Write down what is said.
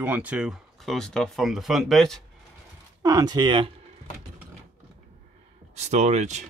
You want to close it off from the front bit, and here storage.